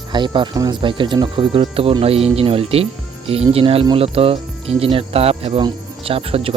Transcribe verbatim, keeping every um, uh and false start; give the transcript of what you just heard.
High performance বাইকের জন্য খুবই গুরুত্বপূর্ণ এই ইঞ্জিন অয়েলটি। এই ইঞ্জিন অয়েল মূলত ইঞ্জিনের তাপ এবং চাপ সহ্য।